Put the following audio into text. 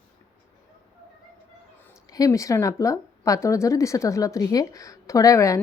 हे मिश्रण आपलं पातळ जरी दिसत असलं तरी हे थोड्या वेळाने.